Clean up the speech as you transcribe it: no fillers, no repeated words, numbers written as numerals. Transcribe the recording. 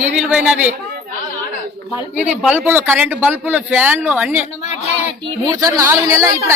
టీవీలు పోయినవి, ఇది బల్బులు, కరెంటు బల్బులు, ఫ్యాన్లు అన్ని 3 సార్లు 4 నెలలు ఇప్పుడు.